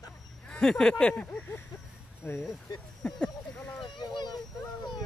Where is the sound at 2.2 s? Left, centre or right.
Left.